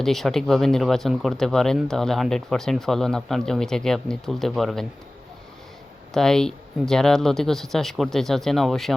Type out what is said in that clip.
যদি সঠিকভাবে নির্বাচন করতে পারেন তাহলে 100% ফলন আপনার জমি থেকে আপনি তুলতে পারবেন। তাই যারা লতিকচু চাষ করতে চাচ্ছেন অবশ্যই।